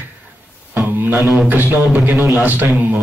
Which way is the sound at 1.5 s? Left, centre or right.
Right.